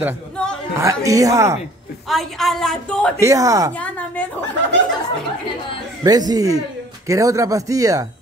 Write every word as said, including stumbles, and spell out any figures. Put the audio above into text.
No. Ah, hija. Ay, a las dos de hija. La mañana me dormí. Bessie, ¿querés otra pastilla?